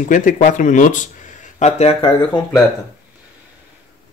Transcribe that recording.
54 minutos até a carga completa.